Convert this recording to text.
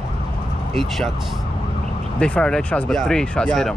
8 shots. They fired 8 shots, but 3 shots hit him.